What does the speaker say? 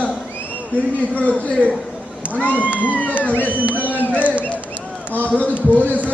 తిరిగి ఇక్కడ వచ్చి మనం ఊళ్ళో ప్రవేశించాలంటే ఆ రోజు పోలీసు.